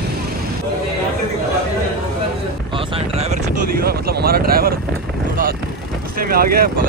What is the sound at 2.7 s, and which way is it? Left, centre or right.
Vehicle, centre.